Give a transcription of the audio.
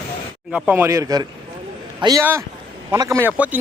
எங்கள் அப்பா மாதிரியே இருக்கார். ஐயா வணக்கம் ஐயா. போத்தி.